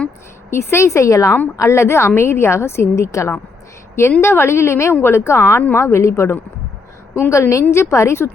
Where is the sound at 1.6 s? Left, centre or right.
Left.